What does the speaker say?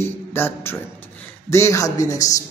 That dreamt. They had been.